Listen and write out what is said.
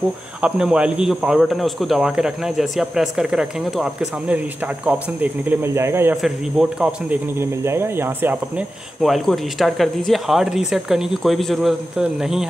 अपने मोबाइल की जो पावर बटन है उसको दबा के रखना है। जैसे आप प्रेस करके रखेंगे तो आपके सामने रीस्टार्ट का ऑप्शन देखने के लिए मिल जाएगा या फिर रिबूट का ऑप्शन देखने के लिए मिल जाएगा। यहाँ से आप अपने मोबाइल को रीस्टार्ट कर दीजिए। हार्ड रीसेट करने की कोई भी ज़रूरत नहीं है।